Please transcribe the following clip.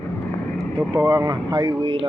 Ito po ang highway.